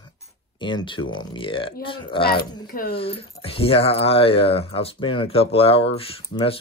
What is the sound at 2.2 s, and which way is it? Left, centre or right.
Speech, left.